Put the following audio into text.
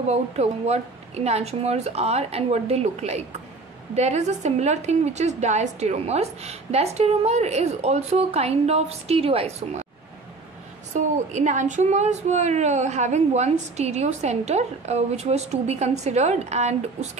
About what enantiomers are and what they look like. There is a similar thing which is diastereomers. Diastereomer is also a kind of stereoisomer. So enantiomers were having one stereocenter which was to be considered, and uske